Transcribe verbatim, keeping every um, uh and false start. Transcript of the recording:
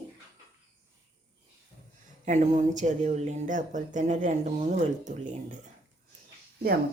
രണ്ട് മൂന്ന് ചെറിയ ഉള്ളിയുണ്ട്, അതുപോലെ തന്നെ ഒരു രണ്ട് മൂന്ന് വെളുത്തുള്ളിയുണ്ട്. ഇത് നമുക്ക്.